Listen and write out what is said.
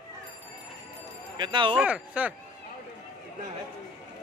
कितना हो? सर कितना है?